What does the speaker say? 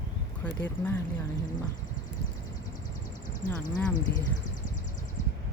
ข้อยเด็ดมาแล้วนี่เห็นบ่ ยอดงามดี